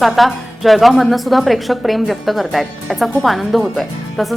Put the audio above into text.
आता जळगावमधनं सुद्धा प्रेक्षक प्रेम व्यक्त करतायत, याचा खूप आनंद होतोय. तसंच.